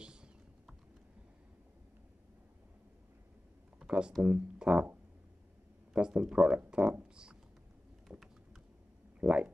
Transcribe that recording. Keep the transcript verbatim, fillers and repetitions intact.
Custom tab, custom product tabs, light.